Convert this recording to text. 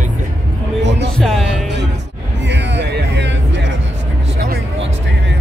Moonshine. Yeah. I don't even watch TV.